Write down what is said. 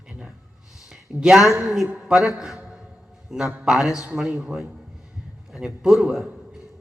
એના જ્ઞાનની પરખના પારસમણી હોય અને પૂર્વ.